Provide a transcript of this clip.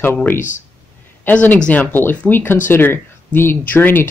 As an example, if we consider the journey